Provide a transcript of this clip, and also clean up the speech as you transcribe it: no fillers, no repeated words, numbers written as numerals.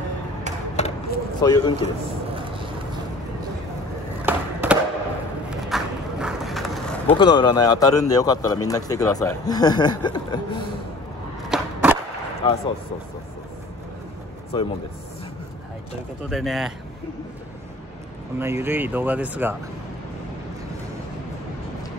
そういう運気です。僕の占い当たるんで、よかったらみんな来てください。あ、そうそうそうそう、そういうもんです。はい、ということでね、こんなゆるい動画ですが。